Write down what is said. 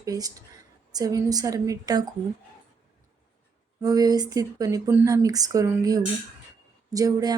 Paste, चवीनुसार मीठ टाकू व व्यवस्थितपणे पुन्हा मिक्स करून घेऊ. जेवढे.